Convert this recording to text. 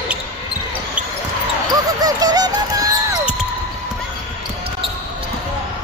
Go, go, go, go, go, go!